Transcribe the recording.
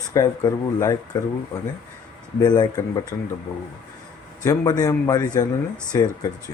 Subscribe કરવું, like કરવું અને bell icon button દબાવવું. જેમ બને એમ મારી ચેનલને શેર કરજો.